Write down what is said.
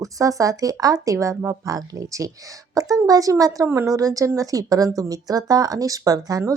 ઉત્સાહ સાથે આ તહેવારમાં ભાગ લે છે. પતંગબાજી માત્ર મનોરંજન નથી, પરંતુ મિત્રતા અને સ્પર્ધાનો.